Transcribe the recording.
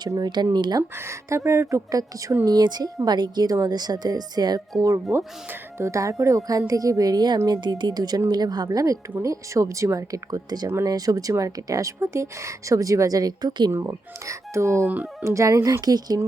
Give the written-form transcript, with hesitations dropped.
জন্য এটা নিলাম। তারপরে আরও টুকটাক কিছু নিয়েছি, বাড়ি গিয়ে তোমাদের সাথে শেয়ার করব। তো তারপরে ওখান থেকে বেরিয়ে আমি দিদি দুজন মিলে ভাবলাম একটুখানি সবজি মার্কেট করতে যাব, মানে সবজি মার্কেটে আসবো, দিয়ে সবজি বাজার একটু কিনবো। তো জানি না কি কিনবো।